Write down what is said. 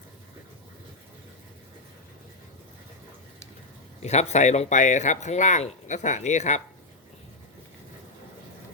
นี่ครับใส่ลงไปครับข้างล่างลักษณะนี้ครับ